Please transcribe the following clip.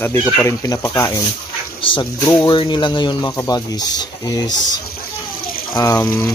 A day ko pa rin pinapakain. Sa grower nila ngayon, mga kabagis, is